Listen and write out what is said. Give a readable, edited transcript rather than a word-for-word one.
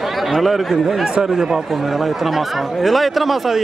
நல்லா இருக்குங்க. விசாரிச்சு பார்ப்போம். இதெல்லாம் எத்தனை மாதம் ஆகும்? இதெல்லாம் எத்தனை மாதம் ஆகுது?